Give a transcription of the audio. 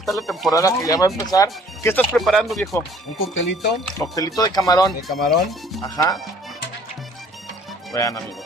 Está la temporada que ya va a empezar. ¿Qué estás preparando, viejo? Un coctelito. Coctelito de camarón. De camarón. Ajá. Vean, amigos.